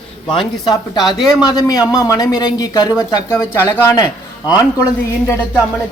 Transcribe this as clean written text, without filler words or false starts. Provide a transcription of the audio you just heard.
வாங்கி சாப்பிட்டு அதே மாதமே அம்மா மனமிறங்கி கருவை தக்க வச்சு அழகான ஆண் குழந்தை ஈன்றெடுத்து அம்மனுக்கு.